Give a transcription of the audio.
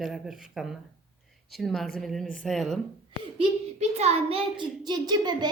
Beraber Furkan'la. Şimdi malzemelerimizi sayalım. Bir tane cici bebek.